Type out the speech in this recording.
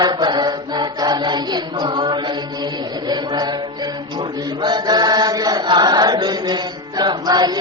பத்ம தலையின் மூளை நேரு முடிவதாக ஆடு நித்தம்.